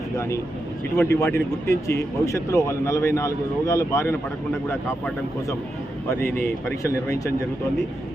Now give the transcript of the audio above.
కానీ ఇటువంటి వాటిని గుర్తించి భవిష్యత్తులో వాళ్ళు 44 రోగాల బారిన పడకుండా కూడా కాపాడడం కోసం వారిని పరీక్షలు నిర్వహించడం జరుగుతోంది.